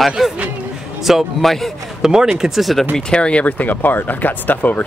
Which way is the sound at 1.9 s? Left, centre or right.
Centre.